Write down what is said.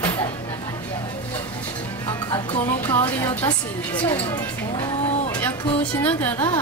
あ、この香りを出す。そうなんです。おー、焼くしながら。